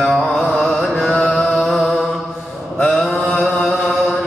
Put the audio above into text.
Ala.